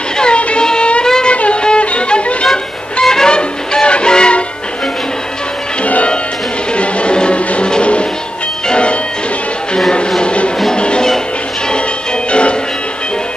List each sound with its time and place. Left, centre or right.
0.2 s music: left
1.0 s music: centre
1.3 s violin: left
2.5 s music: centre
6.7 s music: left
10.2 s music: left
12.3 s music: left